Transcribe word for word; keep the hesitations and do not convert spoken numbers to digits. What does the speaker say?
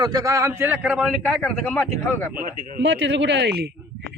काय आमच्या लेकरा बाळांनी काय करायचं का? माती खाऊ का? माती तर कुठे राहिली?